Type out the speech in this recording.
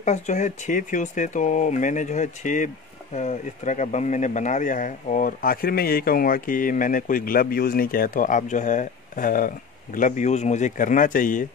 पास जो है 6 फ्यूज़ थे, तो मैंने जो है 6 इस तरह का बम मैंने बना दिया है। और आखिर में यही कहूँगा कि मैंने कोई ग्लव यूज़ नहीं किया है, तो आप जो है ग्लव यूज़ मुझे करना चाहिए।